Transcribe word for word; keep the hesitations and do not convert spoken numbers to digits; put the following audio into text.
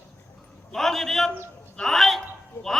กองเกียรติยศซ้ายขวา